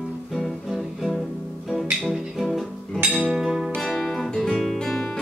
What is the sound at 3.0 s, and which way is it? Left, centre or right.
Music, centre.